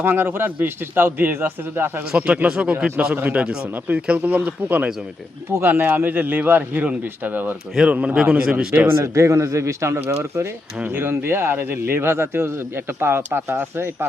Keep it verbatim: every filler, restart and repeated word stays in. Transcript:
ভাঙার উপর আর বৃষ্টি তাও দিয়ে যাচ্ছে যদি আশা করি। ছত্রাকনাশক ও কীটনাশক দুটাই দিচ্ছেন। আপনি খেয়াল করলাম যে পোকা নাই জমিতে। পোকা নেই, আমি যে লিভার হিরন বিষটা ব্যবহার করি। হেরন মানে বেগুনের যে বিষটা। বেগুনের বেগুনের যে বিষটা আমরা ব্যবহার করি হিরন দিয়ে। আর এই যে লেভা জাতীয় একটা পাতা আছে, এই।